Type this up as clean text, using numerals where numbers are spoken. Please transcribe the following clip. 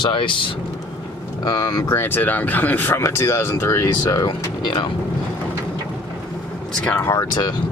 Precise. Granted, I'm coming from a 2003, so, you know, it's kind of hard to